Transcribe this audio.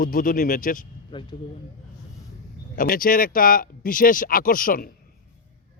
উদ্বোধনী ম্যাচের একটা বিশেষ আকর্ষণ।